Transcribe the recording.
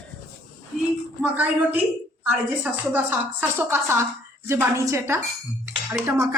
মাকাই রুটি আর এই যে সরসো কা শাক যে বানিয়েছে এটা, আর এটা মাকাই।